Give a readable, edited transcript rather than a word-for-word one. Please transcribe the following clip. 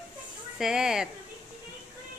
Set.